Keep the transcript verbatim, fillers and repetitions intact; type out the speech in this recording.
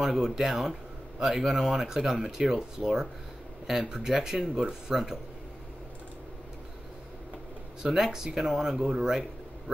Wanna go down. Uh, you're gonna wanna click on the material floor and projection, go to frontal. So next you're gonna wanna go to right,